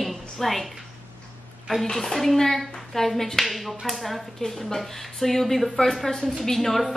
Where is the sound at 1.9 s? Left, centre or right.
Centre.